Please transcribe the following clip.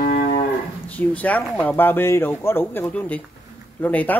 Siêu xám mà 3B đồ có đủ nha cô chú anh chị. Lô này 8.